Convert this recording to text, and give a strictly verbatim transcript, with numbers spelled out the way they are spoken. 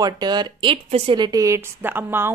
Water, it facilitates the amount.